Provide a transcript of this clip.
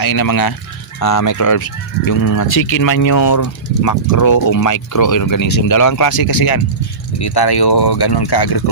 Na mga microherbs. Yung chicken manure, macro o microorganism. Dalawang klase kasi yan. Hindi tayo ganun ka.